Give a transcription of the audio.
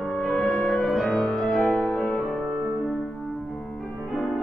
(no speech)